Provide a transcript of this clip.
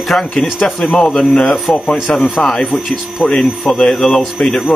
Cranking, it's definitely more than 4.75, which it's put in for the low speed at